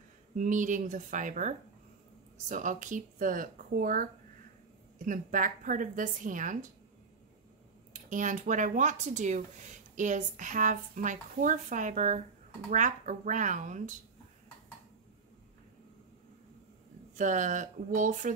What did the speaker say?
meeting the fiber. So I'll keep the core in the back part of this hand. And what I want to do is have my core fiber wrap around the wool for